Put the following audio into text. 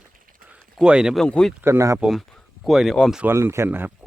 กล้วยเนี่ยไม่ต้องคุยกันนะครับ ผมกล้วยเนี่ยอ้อมสวนเล่นแค่นนะครับ